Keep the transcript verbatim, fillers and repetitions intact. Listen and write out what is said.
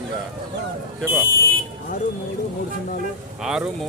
చెప్పు. ఆరు మూడు మూడు సున్నాలు. ఆరు మూడు.